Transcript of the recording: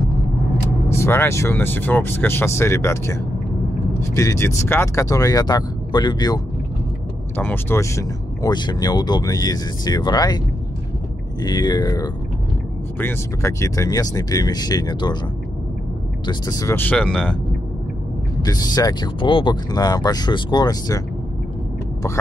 Сворачиваем на Симферопольское шоссе, ребятки. Впереди ЦКАД, который я так полюбил, потому что очень-очень мне удобно ездить и в рай, и, в принципе, какие-то местные перемещения тоже. То есть ты совершенно без всяких пробок на большой скорости по